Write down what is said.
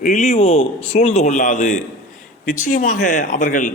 இழிவோ சூழ்ந்து கொள்ளாது. நிச்சயமாக அவர்கள்